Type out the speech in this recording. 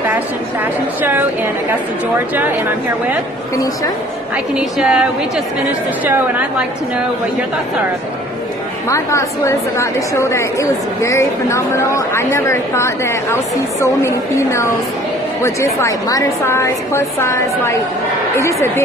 Fashion Show in Augusta, Georgia, and I'm here with Kanisha. Hi, Kanisha. We just finished the show, and I'd like to know what your thoughts are of it. My thoughts was about the show that it was very phenomenal. I never thought that I'll see so many females with just like minor size, plus size, like it's just a big